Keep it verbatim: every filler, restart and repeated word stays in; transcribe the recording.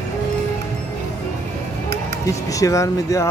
Hiçbir şey vermedi.